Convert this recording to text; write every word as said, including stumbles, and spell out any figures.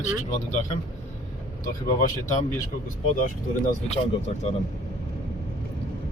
Z czerwonym dachem. To chyba właśnie tam mieszkał gospodarz, który nas wyciągał traktorem.